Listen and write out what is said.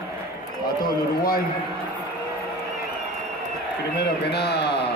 A todo el Uruguay. Primero que nada,